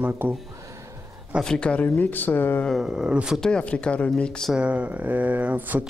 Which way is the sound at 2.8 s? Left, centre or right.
Centre.